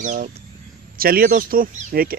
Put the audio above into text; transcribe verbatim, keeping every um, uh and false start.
चलिए दोस्तों, एक।